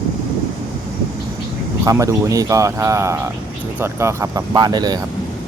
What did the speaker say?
ลูกค้ามาดูนี่ก็ถ้า ซื้อสดก็ขับกลับบ้านได้เลยครับ